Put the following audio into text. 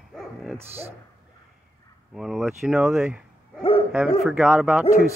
I want to let you know they haven't forgot about